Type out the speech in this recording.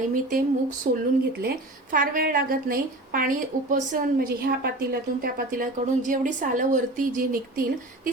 मी ते मूग सोलून घेतले. फार वेळ लागत नाही. पाणी उपसून म्हणजे ह्या पातेल्यातून त्या पातेल्याकडून जेवढी सालं वरती जी निघतील ती.